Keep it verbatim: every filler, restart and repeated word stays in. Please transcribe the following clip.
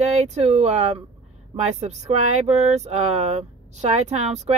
Day to um, my subscribers, uh, Chi-Town Scrap.